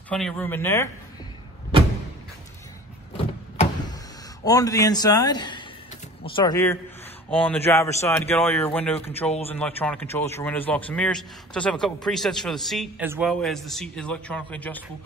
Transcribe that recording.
Plenty of room in there. On to the inside. We'll start here on the driver's side. You got all your window controls and electronic controls for windows, locks, and mirrors. It does have a couple presets for the seat, as well as the seat is electronically adjustable.